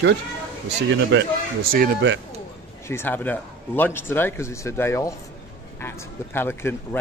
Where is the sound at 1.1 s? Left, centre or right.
Right.